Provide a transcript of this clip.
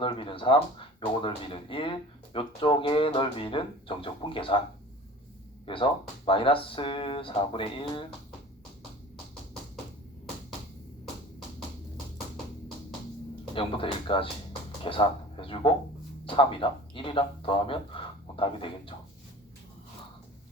넓이는 3, 요거 넓이는 1, 요쪽의 넓이는 정적분 계산. 그래서 마이너스 4분의 1 0부터 1까지 계산해주고 3이랑 1이랑 더하면 뭐 답이 되겠죠.